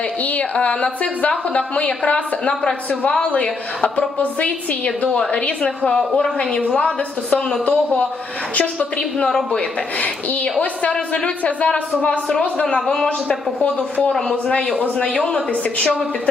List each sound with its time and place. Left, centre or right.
0.2 s a woman's voice: left
4.9 s a man's voice: centre
5.9 s a woman's voice: centre
8.5 s a woman's voice: left
9.0 s a woman's voice: centre
9.6 s a woman's voice: left
12.6 s a woman's voice: centre
14.1 s a woman's voice: centre
14.9 s a woman's voice: left